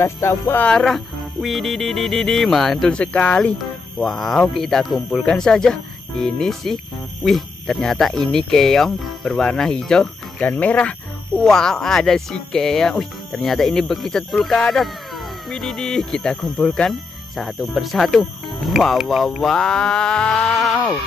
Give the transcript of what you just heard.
Rastafara. Widih, mantul sekali. Wow, kita kumpulkan saja. Ini sih, wih, ternyata ini keong berwarna hijau dan merah. Wow, ada si keong. Wih, ternyata ini bekicot polkadot. Widih, kita kumpulkan satu persatu. Wow, wow, wow.